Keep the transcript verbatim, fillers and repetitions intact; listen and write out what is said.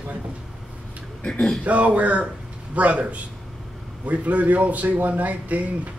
So we're brothers. We flew the old C one nineteen.